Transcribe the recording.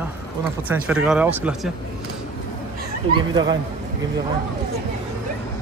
100%, ich werde gerade ausgelacht hier. Wir gehen wieder rein. Wir gehen wieder rein.